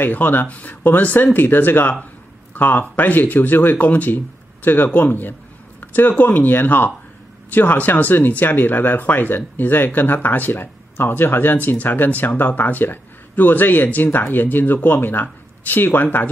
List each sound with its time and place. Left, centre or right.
0.0 s speech: left